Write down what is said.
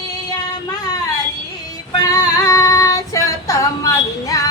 મારી પાંચ તમ વિના.